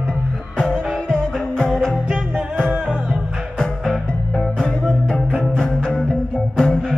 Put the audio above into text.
아니라고 말했잖아. 매번 똑같은.